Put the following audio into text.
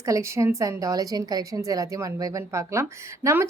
Collections and dollar chain collections எல்லாத்தையும் one by one பார்க்கலாம். நம்ம.